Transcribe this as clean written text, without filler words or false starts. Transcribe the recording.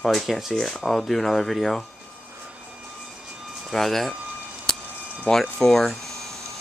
Probably can't see it. I'll do another video about that. Bought it for